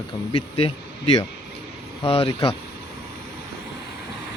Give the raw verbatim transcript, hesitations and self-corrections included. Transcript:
Bakın bitti diyor. Harika.